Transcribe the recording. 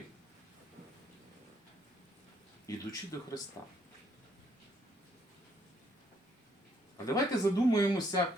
Ідучи до Христа. А давайте задумаємося.